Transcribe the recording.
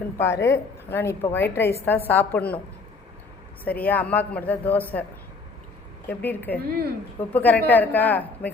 பாரு. ஆனால் நீ இப்போ ஒயிட் ரைஸ் தான் சாப்பிடணும், சரியா? அம்மாவுக்கு மட்டும் தான் தோசை. எப்படி இருக்கு? உப்பு கரெக்டாக இருக்கா?